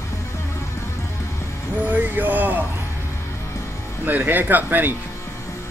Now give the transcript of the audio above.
Oh, yeah. Need a haircut, Benny.